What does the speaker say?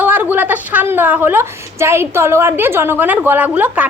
তলোয়ারগুলোতে শান দেওয়া হলো, যা এই তলোয়ার দিয়ে জনগণের গলাগুলো কাটা।